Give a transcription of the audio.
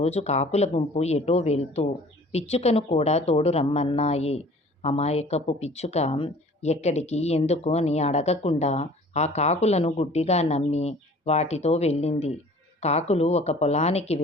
రోజు కాకుల గుంపు ఎటో వెళ్తూ పిచ్చుకను కూడా తోడు రమ్మన్నాయి. అమాయకపు పిచ్చుక ఎక్కడికి, ఎందుకు అని అడగకుండా ఆ కాకులను గుడ్డిగా నమ్మి వాటితో వెళ్ళింది. కాకులు ఒక పొలానికి.